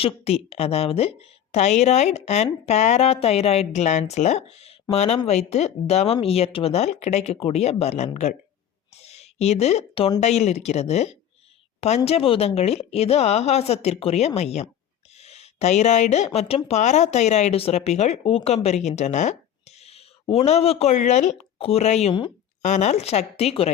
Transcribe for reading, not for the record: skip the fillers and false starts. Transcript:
சுக்தி, அதாவது thyroid and parathyroid கிளான்ஸில் மனம் வைத்து தவம் இயற்றுவதால் கிடைக்கக்கூடிய பலன்கள். இது தொண்டையில் இருக்கிறது. பஞ்சபூதங்களில் இது ஆகாசத்திற்குரிய மையம். தைராய்டு மற்றும் பாராதைராய்டு சுரப்பிகள் ஊக்கம் பெறுகின்றன. உணவு கொள்ளல் குறையும், ஆனால் சக்தி குறையும்.